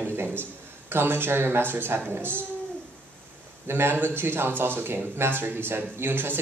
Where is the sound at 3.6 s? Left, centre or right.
Right.